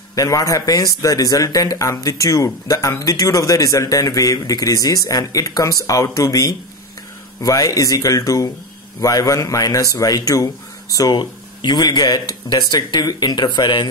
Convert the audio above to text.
Then what happens? The resultant amplitude, the amplitude of the resultant wave decreases and it comes out to be y is equal to y1 minus y2. So you will get destructive interference.